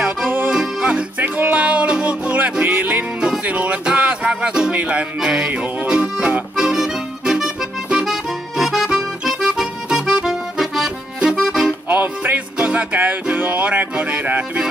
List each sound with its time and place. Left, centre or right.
0.5 s music: centre
1.2 s music: right
5.5 s accordion: right
11.9 s music: right